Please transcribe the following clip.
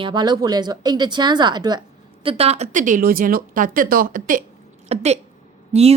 ကဘာလုပ်ဖို့လဲဆိုအိမ်တချမ်းစာအတွက်သစ်သားအသစ်တွေလိုချင်လို့ဒါသစ်တောအသစ်အသစ် new.